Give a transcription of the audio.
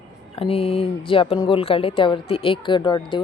आणि जे आपण गोल काढले त्यावरती एक डॉट देऊन.